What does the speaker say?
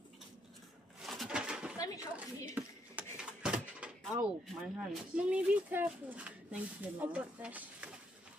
Let me help you. Oh, my hands. Mommy, be careful. Thank you, love. I got this.